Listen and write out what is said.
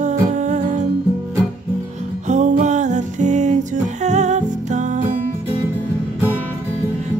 Oh, what a thing to have done.